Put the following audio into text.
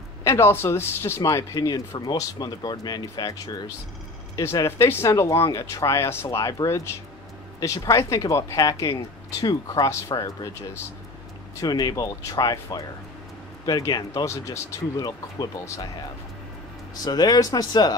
And also, this is just my opinion for most motherboard manufacturers, is that if they send along a Tri-SLI bridge, they should probably think about packing two Crossfire bridges to enable Trifire. But again, those are just two little quibbles I have. So there's my setup.